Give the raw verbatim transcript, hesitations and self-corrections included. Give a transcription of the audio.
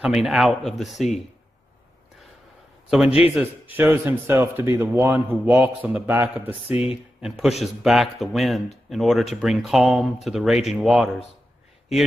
Coming out of the sea. So when Jesus shows himself to be the one who walks on the back of the sea and pushes back the wind in order to bring calm to the raging waters, he